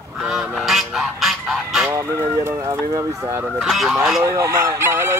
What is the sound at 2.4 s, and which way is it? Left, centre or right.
Speech, right.